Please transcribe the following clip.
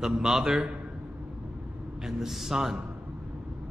The mother and the son.